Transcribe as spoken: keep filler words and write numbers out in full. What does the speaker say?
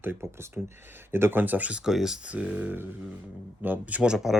Tutaj po prostu nie do końca wszystko jest, no być może para.